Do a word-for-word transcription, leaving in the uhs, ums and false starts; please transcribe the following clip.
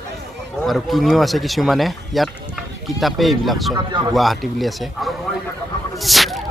আৰু কিনিও আছে কিছুমানে। ইয়াত কিতাপেই এইবিলাক চব গুৱাহাটী বুলি আছে।